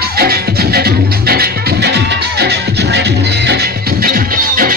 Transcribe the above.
(no speech)